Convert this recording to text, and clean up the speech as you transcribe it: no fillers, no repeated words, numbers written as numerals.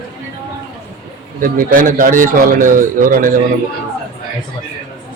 అంటే మీ పైన దాడి చేసిన వాళ్ళని ఎవరు అనేది ఏమన్నా మీకు?